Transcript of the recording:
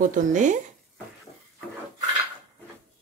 పోతుంది.